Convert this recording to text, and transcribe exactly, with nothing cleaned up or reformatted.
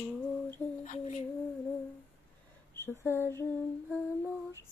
Chauffage maman.